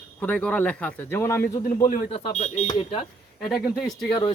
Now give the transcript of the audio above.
খোদাই করা লেখা আছে। যেমন আমি যদি বলি হইতাছে আপনার এই এটা কিন্তু স্টিকার রয়েছে।